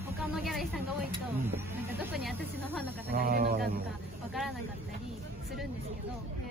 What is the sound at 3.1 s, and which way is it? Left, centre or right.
Speech, right.